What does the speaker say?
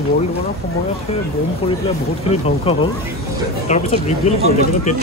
World ৱাৰৰ সময়ত bomb পৰি পেলাই বহুতখিনি ধ্বংস হ'ল, তাৰপিছত ৰিবিল্ড কৰিলে, কিন্তু।